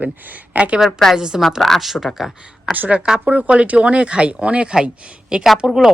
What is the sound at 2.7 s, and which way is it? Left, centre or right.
Speech, right.